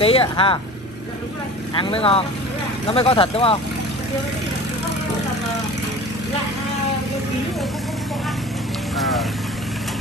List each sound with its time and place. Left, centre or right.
0.0 s speech: centre
1.8 s speech: centre